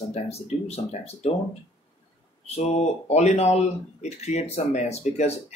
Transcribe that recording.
Sometimes they do, sometimes they don't. So all in all, it creates a mess because